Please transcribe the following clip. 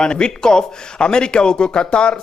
Witkoff அமெரிக்காவுக்கு Qatar